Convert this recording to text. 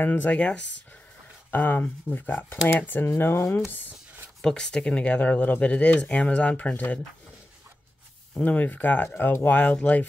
I guess. We've got plants and gnomes. Books sticking together a little bit. It is Amazon printed. And then we've got a wildlife.